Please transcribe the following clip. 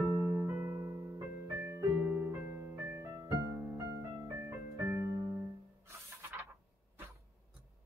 (no speech)